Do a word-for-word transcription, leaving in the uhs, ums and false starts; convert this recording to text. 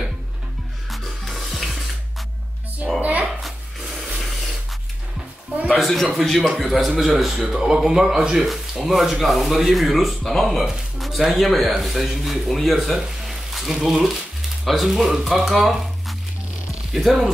Şimdi Tyson çok feci bakıyor. Tyson da canı istiyor. Bak onlar acı. Onlar acı Kaan. Onları yemiyoruz. Tamam mı? Sen yeme yani. Sen şimdi onu yersen sıkıntı olur. Tyson bu. Kalk Kaan. Yeter mi bu?